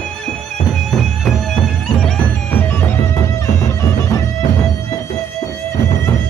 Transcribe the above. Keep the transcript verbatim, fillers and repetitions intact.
(no speech)